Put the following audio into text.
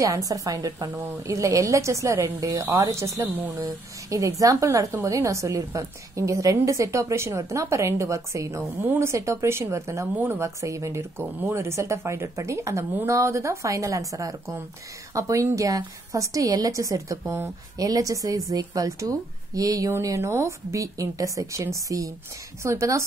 Answer find out பண்ணுவோம். இதில் எல்ஹெச்எஸ்ல 2, ஆர்ஹெச்எஸ்ல 3. இது எக்ஸாம்பிள் நடத்தும் போதே நான் சொல்லியிருப்பேன். இங்கே 2 செட் ஆப்ரேஷன் வருதுன்னா அப்போ 2 ஒர்க் செய்யணும். 3 செட் ஆப்ரேஷன் வருதுன்னா 3 ஒர்க் செய்ய வேண்டியிருக்கும். 3 ரிசல்ட்டை ஃபைண்ட் அவுட் பண்ணி அந்த மூணாவது தான் ஃபைனல் ஆன்சராக இருக்கும். அப்போ இங்கே ஃபர்ஸ்ட் எல்ஹெச்எஸ் எடுத்துப்போம். LHS is equal to A union of B intersection C. So இப்போ தான்.